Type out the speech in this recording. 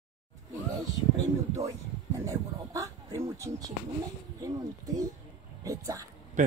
Prilej, premiul 2 în Europa, premiul 5 în lume, premiul 1 pe țară.